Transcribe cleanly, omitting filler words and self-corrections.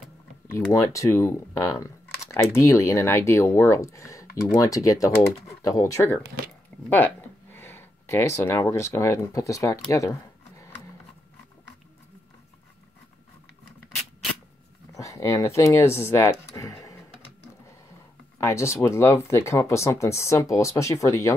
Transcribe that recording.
You want to, ideally, in an ideal world, you want to get the whole trigger. But, okay, so now we're just going to go ahead and put this back together. And the thing is that I just would love to come up with something simple, especially for the young.